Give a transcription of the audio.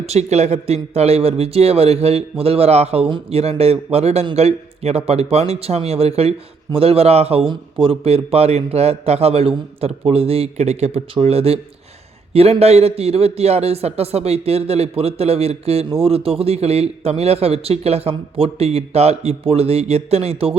வெற்றிக் கழகத்தின் தலைவர் விஜய் அவர்கள் முதல்வராகவும் 2 வருடங்கள் எடப்பாடி பழனிசாமி அவர்கள் முதல்வராகவும் பொறுப்பேற்பார் என்ற தகவலும் தற்பொழுது கிடைக்கப்பெற்றுள்ளது. 2026 சட்டசபை தேர்தலை பொறுத்தளவிற்கு 100 தொகுதிகளில் தமிழக வெற்றிக் கழகம் போட்டியிட்டால் இப்பொழுது எத்தனை தொகுதி?